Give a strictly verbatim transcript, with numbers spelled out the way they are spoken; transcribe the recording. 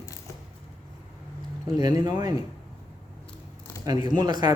มันเหลือน้อยๆนี่ อันนี้ก็มูลค่า